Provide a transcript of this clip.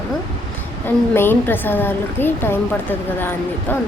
And main ప్రసాదాలకి time పడుతుంది కదా అని చెప్పి.